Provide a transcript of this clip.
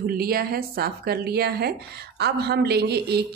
धुल लिया है, साफ कर लिया है। अब हम लेंगे 1